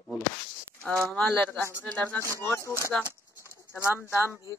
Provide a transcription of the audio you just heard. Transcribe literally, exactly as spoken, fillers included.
और हमारा लड़का हमारे लड़का का गोड़ टूट गया, तमाम दाम भी।